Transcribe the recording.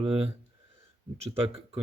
Czy tak.